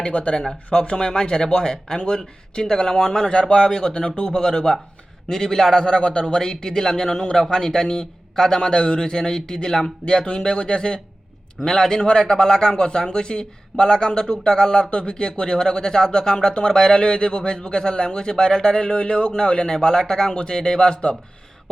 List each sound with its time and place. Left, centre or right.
0.1 s speech: left
0.9 s speech: centre
1.3 s speech: left
4.1 s speech: left
4.4 s a man's voice: left
6.0 s speech: left
6.2 s a man's voice: centre
8.7 s a man's voice: left; by 12.7 s centre
12.7 s speech: left
14.8 s speech: left
18.9 s speech: left
19.4 s speech: left